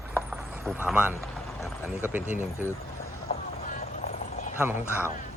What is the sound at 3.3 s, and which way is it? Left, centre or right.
Clip-clop, left.